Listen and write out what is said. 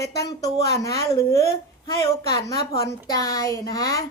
ตั้งตัวนะ หรือให้โอกาสมาผ่อนจ่ายนะคะ